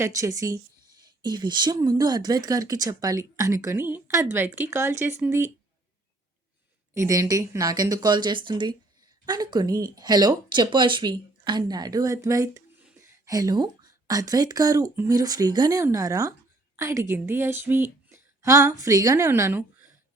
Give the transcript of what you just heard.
Cut చేసి ఈ విషయం ముందు అద్వైత్ గారికి చెప్పాలి అనుకుని అద్వైత్కి కాల్ చేసింది. ఇదేంటి నాకెందుకు కాల్ చేస్తుంది అనుకుని హలో చెప్పు అశ్వి అన్నాడు అద్వైత్. హలో అద్వైత్ గారు, మీరు ఫ్రీగానే ఉన్నారా అడిగింది అశ్వి. హా, ఫ్రీగానే ఉన్నాను.